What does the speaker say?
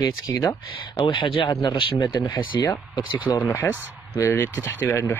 سكيكدة. أول حاجة عندنا الرش المادة النحاسيه اوكسيكلور النحاس اللي تحتوي على.